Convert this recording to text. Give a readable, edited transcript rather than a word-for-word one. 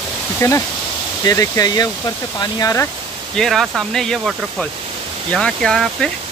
ठीक है ना। ये देखिए ये ऊपर से पानी आ रहा है, ये रहा सामने ये वाटरफॉल। यहाँ क्या यहाँ पे।